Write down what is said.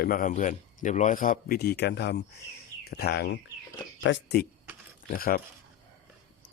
มากครับเพื่อนเรียบร้อยครับ วิธีการทำ กระถาง พลาสติก นะครับ